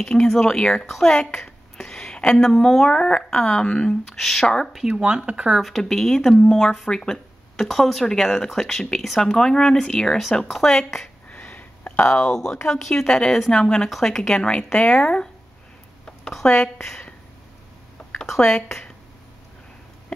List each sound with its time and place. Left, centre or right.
0.0 s speech: centre
1.0 s a sound: centre
2.3 s speech: centre
4.2 s speech: centre
5.0 s speech: right
5.5 s speech: centre
11.2 s a sound: left
12.2 s speech: centre
16.4 s speech: centre